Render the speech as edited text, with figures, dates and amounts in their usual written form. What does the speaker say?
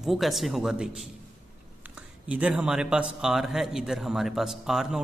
वो कैसे होगा देखिए, इधर हमारे पास R है, इधर हमारे पास R0।